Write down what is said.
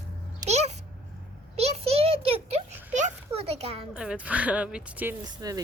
Biraz yere döktüm. Biraz burada gelmiş. Evet, bayağı bir çiçeğin üstüne de.